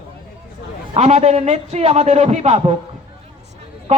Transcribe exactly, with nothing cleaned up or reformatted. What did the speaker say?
আমাদের নেত্রী, আমাদের অভিভাবক।